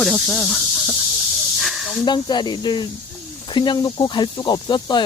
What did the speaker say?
버렸어요. 명당자리를 그냥 놓고 갈 수가 없었어요.